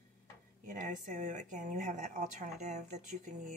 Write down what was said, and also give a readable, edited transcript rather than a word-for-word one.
You know, so again, you have that alternative that you can